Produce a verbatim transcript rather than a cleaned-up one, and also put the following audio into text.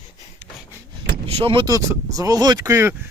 Що ми тут з Володькою?